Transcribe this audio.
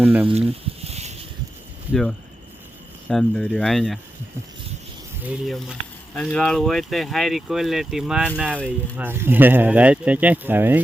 પૂનમનું જો ચાંદો રહ્યો અહીંયા. વિડીયોમાં અંજવાળું હોય તો હારી ક્વોલિટી માન આવે એમાં. રાત ક્યાં આવે?